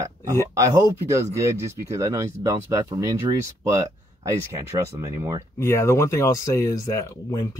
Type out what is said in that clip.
I hope he does good just because I know he's bounced back from injuries, but I just can't trust him anymore. Yeah, the one thing I'll say is that when